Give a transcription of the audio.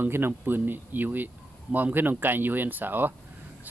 Khi nong pun ni yu i. Mom khi nong kai yu en sa o.